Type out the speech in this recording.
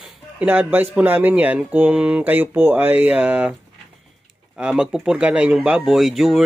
Ina-advise po namin yan kung kayo po ay magpupurga ng inyong baboy.